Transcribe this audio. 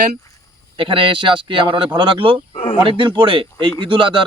এখানে এসে আজকে আমার অনেক ভালো লাগলো। অনেকদিন পরে এই ঈদুল আজহার।